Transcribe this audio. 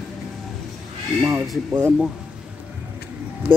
Vamos a ver si podemos ver.